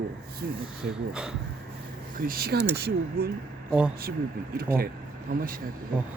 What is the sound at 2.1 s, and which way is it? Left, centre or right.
Speech, right.